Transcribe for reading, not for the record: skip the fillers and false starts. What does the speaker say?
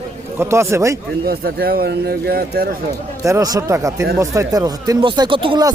কত আছে ভাই? তিন বস্তা 1300। 1300 টাকা, তিন বস্তায় 1300। তিন বস্তায় কতগুলো?